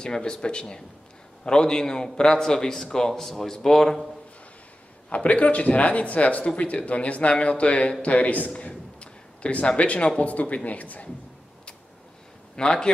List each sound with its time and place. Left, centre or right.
0.0 s a man's voice: centre
5.1 s speech: left
8.5 s a sound: left
10.2 s speech: left
12.5 s speech: centre